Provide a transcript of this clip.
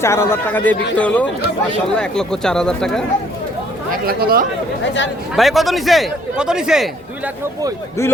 4,000 টাকা দিয়ে বিক্রি হলো মাশাআল্লাহ, 1,04,000 টাকা। 1 লাখ কত? ভাই কত নিছে? কত নিছে? 2,90,000। 2।